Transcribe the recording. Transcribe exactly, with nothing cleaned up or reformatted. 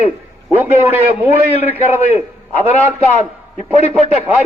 உங்களுடைய மூளையில் இருக்கிறது. அதனால் தான் இப்படிப்பட்ட காரியம்.